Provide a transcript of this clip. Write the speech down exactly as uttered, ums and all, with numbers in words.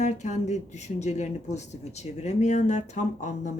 Kendi düşüncelerini pozitife çeviremeyenler, tam anlamıyla.